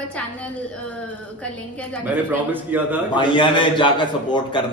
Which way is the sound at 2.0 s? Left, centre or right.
Centre.